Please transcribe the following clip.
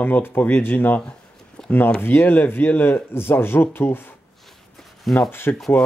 Mamy odpowiedzi na wiele, wiele zarzutów, na przykład.